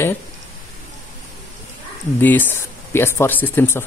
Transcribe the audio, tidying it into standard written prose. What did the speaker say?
This PS4 system software.